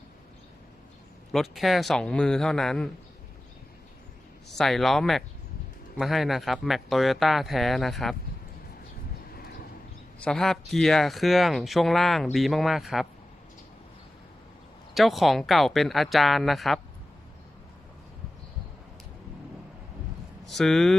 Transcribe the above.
รถแค่2มือเท่านั้น ใส่ล้อแม็ก มาให้นะครับ แม็กโตโยต้าแท้นะครับ สภาพเกียร์เครื่องช่วงล่างดีมากๆครับ เจ้าของเก่าเป็นอาจารย์นะครับ ซื้